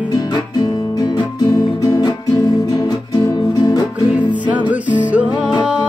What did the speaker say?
Укрыться высокой.